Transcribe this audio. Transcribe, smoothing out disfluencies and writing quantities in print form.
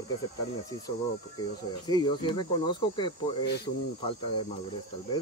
Qué aceptarme así solo porque yo soy así. Yo sí reconozco que es una falta de madurez tal vez.